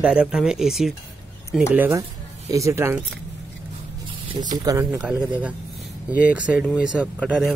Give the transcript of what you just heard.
Direct हमें AC निकलेगा, AC current निकाल के देगा। ये एक साइड में ऐसा कटा रहेगा।